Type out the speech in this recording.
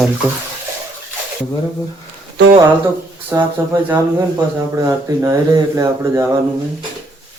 હાલ તો બરાબર. તો હાલ તો સાફ સફાઈ ચાલુ છે ને, પછી આપણે આરતી નાહી રહે એટલે આપણે જવાનું છે.